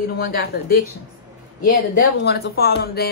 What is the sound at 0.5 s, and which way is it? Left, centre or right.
Speech, left.